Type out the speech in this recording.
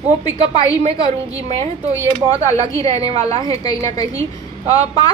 वो पिकअप आइल में करूँगी मैं, तो ये बहुत अलग ही रहने वाला है कहीं ना कहीं। पास।